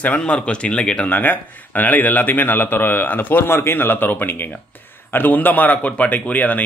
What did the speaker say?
7 mark கொஸ்டினில் கேட்டிருந்தாங்க. அதனால் இது எல்லாத்தையுமே நல்லா தர, அந்த 4 மார்க்கையும் நல்லா தரவு பண்ணிக்கோங்க. அடுத்து உந்தமாரா கோட்பாட்டை கூறி அதனை